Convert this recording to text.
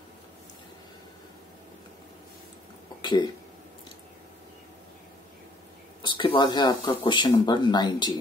Okay, उसके बाद है आपका क्वेश्चन नंबर 19।